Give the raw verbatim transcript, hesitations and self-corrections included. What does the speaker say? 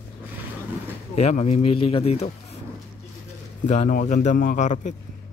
Kaya mamimili ka dito. Gaano kaganda mga carpet.